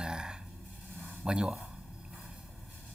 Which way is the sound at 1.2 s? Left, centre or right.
Centre.